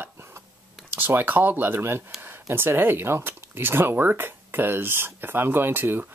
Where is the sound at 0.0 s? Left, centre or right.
Right.